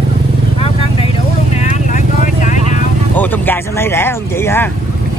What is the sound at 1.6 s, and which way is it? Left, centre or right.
Vehicle, left.